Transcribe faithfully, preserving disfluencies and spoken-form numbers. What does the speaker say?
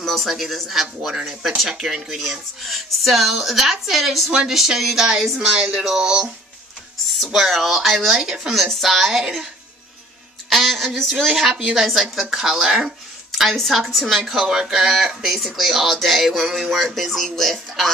Most likely it doesn't have water in it, but check your ingredients. So that's it. I just wanted to show you guys my little swirl. I like it from the side, and I'm just really happy you guys like the color. I was talking to my coworker basically all day when we weren't busy with um,